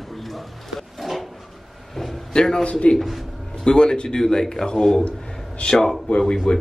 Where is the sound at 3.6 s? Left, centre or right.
Left.